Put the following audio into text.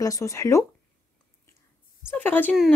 La sauce حلو. صافي غادي.